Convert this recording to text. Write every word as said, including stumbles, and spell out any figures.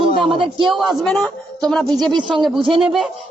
শুনতে আমাদের কেউ আসবে না, তোমরা বিজেপির সঙ্গে বুঝে নেবে।